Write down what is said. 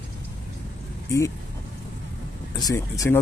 Y si no.